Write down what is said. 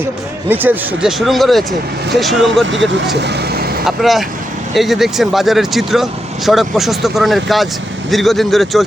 নিচের যে সুড়ঙ্গ রয়েছে সেই সুড়ঙ্গের দিকে ঢুকছে। আপনারা এই যে দেখছেন বাজারের চিত্র, সড়ক প্রশস্তকরণের কাজ দীর্ঘদিন ধরে চলছে।